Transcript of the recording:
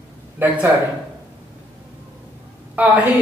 Daktari. Hii.